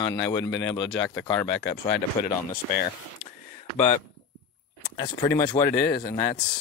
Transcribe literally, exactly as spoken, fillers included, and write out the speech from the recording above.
And I wouldn't have been able to jack the car back up, so I had to put it on the spare. But that's pretty much what it is, and that's